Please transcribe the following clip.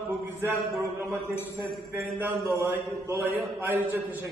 Bu güzel programa teşrif ettiklerinden dolayı ayrıca teşekkür.